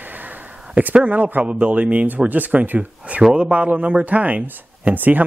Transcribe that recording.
Experimental probability means we're just going to throw the bottle a number of times and see how